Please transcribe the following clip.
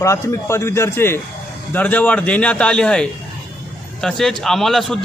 प्राथमिक पदवीधरचे दर्जावाढ देण्यात आली आहे. तसेच आम्हालासुद्धा.